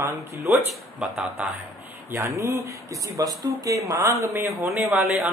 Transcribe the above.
मांग की लोच बताता है। यानी किसी वस्तु के मांग में होने वाले।